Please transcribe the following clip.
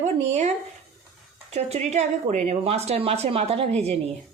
নিয়ে আর চচ্চড়িটা আগে করে নেব, মাছের মাথাটা ভেজে নিয়ে।